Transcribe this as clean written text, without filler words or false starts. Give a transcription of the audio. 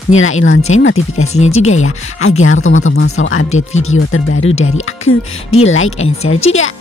Nyalain lonceng notifikasinya juga ya, agar teman-teman selalu update video terbaru dari aku. Di like and share juga.